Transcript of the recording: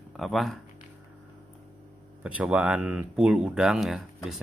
Apa? Percobaan pool udang ya.